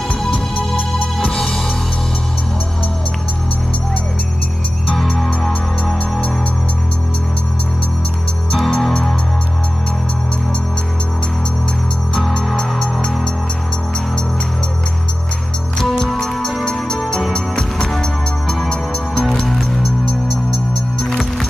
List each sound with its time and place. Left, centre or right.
0.1 s music: centre
5.1 s music: centre
8.5 s music: centre
12.1 s music: centre
16.0 s music: centre
19.4 s music: centre
19.8 s music: centre